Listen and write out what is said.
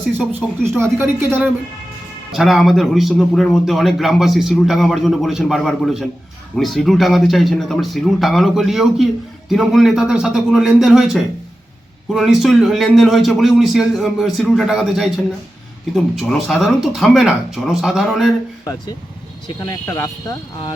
সেই সব সংশ্লিষ্ট আধিকারিককে জানাবেন। ছাড়া আমাদের হরিশ্চন্দ্রপুরের মধ্যে অনেক গ্রামবাসী শিডিউল টাঙাবার জন্য বলেছেন, বারবার বলেছেন, উনি শিডিউল টাঙাতে চাইছেন না। তারপরে শিডিউল টাঙানোকে নিয়েও কি তৃণমূল নেতাদের সাথে কোনো লেনদেন হয়েছে? কোনো নিশ্চয়ই লেনদেন হয়েছে বলেই উনি শিডিউলটা টাঙাতে চাইছেন না। কিন্তু জনসাধারণ তো থামবে না, জনসাধারণের আছে, সেখানে একটা রাস্তা আর।